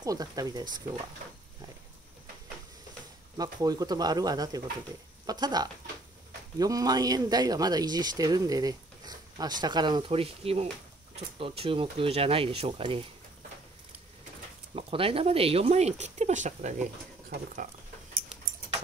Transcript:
高だったみたいです、今日は。はい。まあ、こういうこともあるわなということで。まあ、ただ、4万円台はまだ維持してるんでね、明日からの取引もちょっと注目じゃないでしょうかね。まあ、この間まで4万円切ってましたからね、株価。